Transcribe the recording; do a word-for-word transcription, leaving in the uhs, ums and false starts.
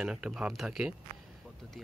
একটা ভাব থাকে। পদ্ধতি।